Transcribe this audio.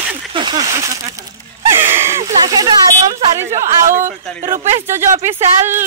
ଲାଖେ ଟଙ୍କା ଆଲବମ୍ ସାରିଛୁ। ଆଉ ରୂପେଶ ଜୋଜୋ ଅଫିସିଆଲ।